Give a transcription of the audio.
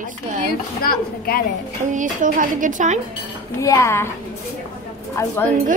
I used that to get it. Have you still had a good time? Yeah. I've got Been good?